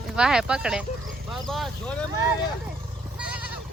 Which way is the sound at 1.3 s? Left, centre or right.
Centre.